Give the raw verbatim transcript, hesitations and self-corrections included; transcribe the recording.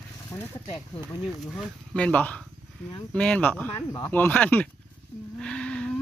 มันก็แตกคือบ่ยื้ออยู่เฮ้ย แม่นบ่ ยัง แม่นบ่ หัวมันบ่ หัวมัน